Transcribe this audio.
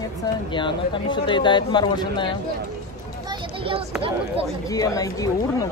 Диана там еще доедает мороженое. Где найди урну?